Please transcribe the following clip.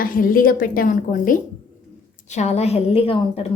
హెల్దీగా పెట్టామనుకోండి చాలా హెల్దీగా ఉంటారు.